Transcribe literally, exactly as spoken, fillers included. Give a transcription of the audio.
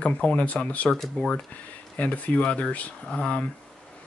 Components on the circuit board and a few others. Um,